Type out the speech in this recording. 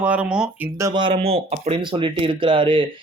வாரமோ இந்த வாரமோ அப்படின்னு சொல்லிட்டு இருக்கிறாரு.